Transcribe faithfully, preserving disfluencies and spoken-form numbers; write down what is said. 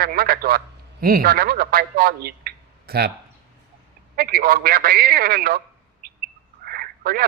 มันก็จอด อืม จอดแล้วมันก็ไปต่ออีก ครับ ไม่สิออกแบบไปดอก เพราะฉะนั้น